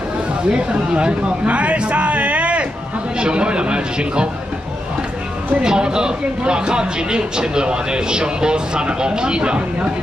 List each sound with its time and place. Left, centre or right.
0.5 s speech: right
5.6 s speech: centre